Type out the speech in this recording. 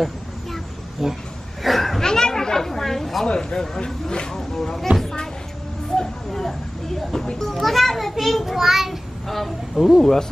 Yeah. I never had one. I'll let him go. I don't know what I'm Look at the pink one. Ooh, that's